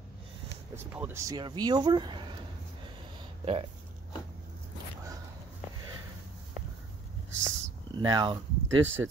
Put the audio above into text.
Let's pull the CRV over. Alright. Now this sits